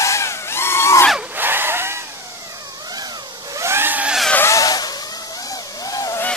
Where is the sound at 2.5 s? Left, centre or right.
Right.